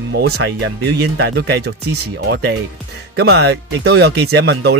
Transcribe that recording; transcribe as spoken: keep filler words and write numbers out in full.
冇齊人表演，但係都繼續支持我哋。咁啊，亦都有記者問到。